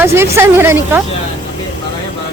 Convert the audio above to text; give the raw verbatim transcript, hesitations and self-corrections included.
수입산이라니까? Tapi barangnya barang.